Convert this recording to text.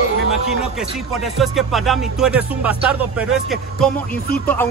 Me imagino que sí, por eso es que para mí tú eres un bastardo, pero es que como insulto a un